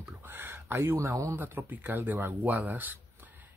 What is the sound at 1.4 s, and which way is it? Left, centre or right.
Speech, right.